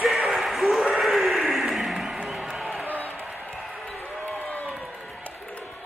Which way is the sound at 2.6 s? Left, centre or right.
Centre.